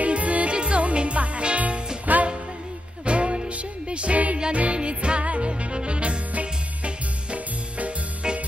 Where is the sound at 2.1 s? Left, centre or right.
Right.